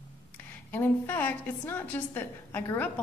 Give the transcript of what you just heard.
And in fact, it's not just that I grew up